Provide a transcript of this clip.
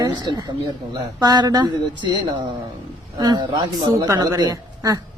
Strength கம்மியா இருக்கும்ல. பாருடா. இது வச்சு நான் ராகி மாவெல்லாம் சூப் பண்ண கலந்து போறியா?